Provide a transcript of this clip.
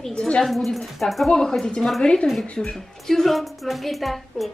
Сейчас будет... Так, кого вы хотите, Маргариту или Ксюшу? Ксюшу, Маргарита. Нет.